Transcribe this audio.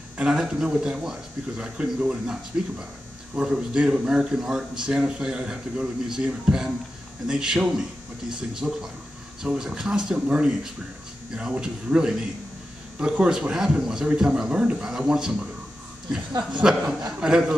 And I'd have to know what that was because I couldn't go in and not speak about it. Or if it was Native American art in Santa Fe, I'd have to go to the museum at Penn and they'd show me what these things look like. So it was a constant learning experience, you know, which was really neat. But of course, what happened was every time I learned about it, I want some of it. So I'd have to